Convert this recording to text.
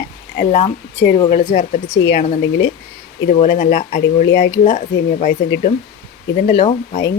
എല്ലാം ചേരുവകൾ ചേർത്തിട്ട് ചെയ്യുകയാണെന്നുണ്ടെങ്കിൽ ഇതുപോലെ നല്ല അടിപൊളിയായിട്ടുള്ള സേമിയ പായസം കിട്ടും. ഇതുണ്ടല്ലോ.